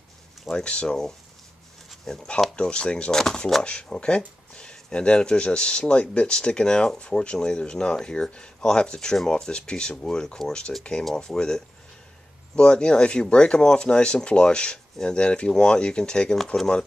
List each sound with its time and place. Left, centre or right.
0.7 s speech: left
2.1 s speech: centre
3.6 s speech: left